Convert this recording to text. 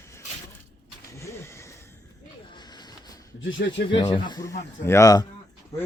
Dzisiaj cię wiecie na furmance. Ja.